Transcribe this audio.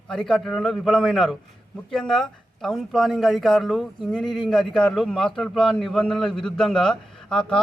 అరికట్టడంలో విఫలమైనారు. ముఖ్యంగా town planning అధికారులు, ఇంజనీరింగ్ అధికారులు మాస్టర్ ప్లాన్ నిబంధనలకు విరుద్ధంగా ఆ.